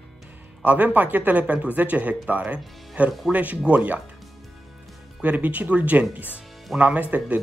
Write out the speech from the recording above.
Avem pachetele pentru 10 hectare, Hercule și Goliat, cu erbicidul Gentis, un amestec de